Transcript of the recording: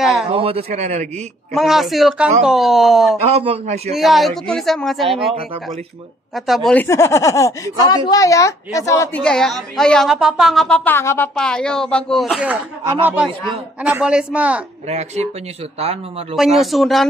Memutuskan energi. Menghasilkan toh. Oh, menghasilkan. Iya, itu tulisannya menghasilkan energi. Katabolisme. Katabolisme. Salah dua ya? Salah tiga ya? Oh ya, nggak apa-apa, nggak apa-apa, nggak apa-apa. Yo, bagus, yo. Kamu apa? Anabolisme. Reaksi penyusutan memerlukan penyusunan.